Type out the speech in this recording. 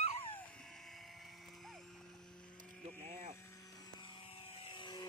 ลุกแล้ว